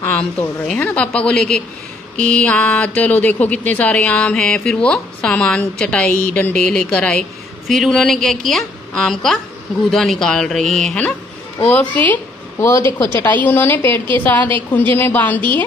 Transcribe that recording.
आम तोड़ रहे हैं ना पापा को लेके कि हाँ चलो देखो कितने सारे आम हैं। फिर वो सामान चटाई डंडे लेकर आए। फिर उन्होंने क्या किया, आम का गूदा निकाल रहे हैं, है ना। और फिर वो देखो चटाई उन्होंने पेड़ के साथ एक खुंजे में बांध दी है।